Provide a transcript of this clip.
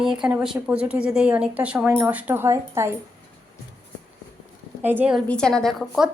এখানে বসে পুজো টুজো দিই, অনেকটা সময় নষ্ট হয়, তাই। এই যে ওর বিছানা দেখো কত।